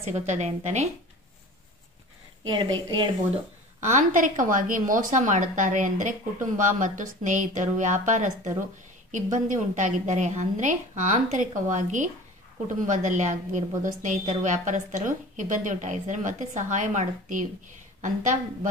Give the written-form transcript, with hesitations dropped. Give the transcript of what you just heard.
ಸಿಗುತ್ತದೆ ಅಂತಲೇ ಹೇಳ್ಬೋದು. ಆಂತರಿಕವಾಗಿ ಮೋಸ ಮಾಡುತ್ತಾರೆ ಅಂದರೆ ಕುಟುಂಬ ಮತ್ತು ಸ್ನೇಹಿತರು, ವ್ಯಾಪಾರಸ್ಥರು ಇಬ್ಬಂದಿ ಉಂಟಾಗಿದ್ದಾರೆ. ಅಂದರೆ ಆಂತರಿಕವಾಗಿ ಕುಟುಂಬದಲ್ಲಿ ಆಗಿರ್ಬೋದು, ಸ್ನೇಹಿತರು, ವ್ಯಾಪಾರಸ್ಥರು ಇಬ್ಬಂದಿ ಉಂಟಾಗಿದ್ದಾರೆ ಮತ್ತು ಸಹಾಯ ಮಾಡುತ್ತೀವಿ ಅಂತ.